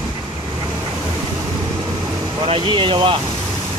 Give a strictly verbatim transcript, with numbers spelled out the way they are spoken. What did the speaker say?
Por allí ellos bajan.